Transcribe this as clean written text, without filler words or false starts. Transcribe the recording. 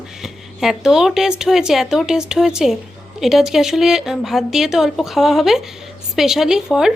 এত টেস্ট হয়েছে, এত টেস্ট হয়েছে। এটা আজকে আসলে ভাত দিয়ে তো অল্প খাওয়া হবে, স্পেশালি ফর।